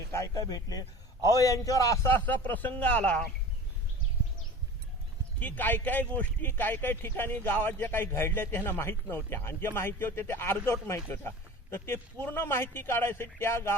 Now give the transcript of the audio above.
काय काय भेटले. अहो, यांच्यावर असा असा प्रसंग आला की काय काय गोष्टी काय काय ठिकाणी गावात ज्या काही घडल्या त्यांना माहीत नव्हत्या आणि ज्या माहिती होत्या ते अर्धवट माहिती होत्या. तर ते पूर्ण माहिती काढायसाठी त्या गाव.